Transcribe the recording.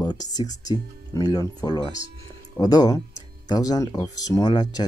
About 60 million followers. Although thousands of smaller